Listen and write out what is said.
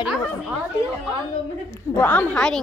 Bro, I'm hiding.